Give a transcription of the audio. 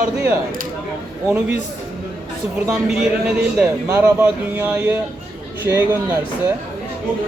Vardı ya. Onu biz sıfırdan bir yerine değil de merhaba dünyayı şeye gönderse.